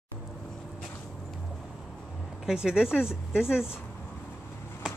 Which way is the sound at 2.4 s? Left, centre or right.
Centre.